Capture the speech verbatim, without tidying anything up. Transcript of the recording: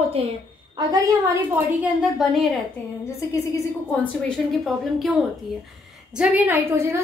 होते हैं, अगर ये हमारी बॉडी के अंदर बने रहते हैं, जैसे किसी किसी को कॉन्स्टिपेशन की प्रॉब्लम क्यों होती है, जब ये नाइट्रोजनस।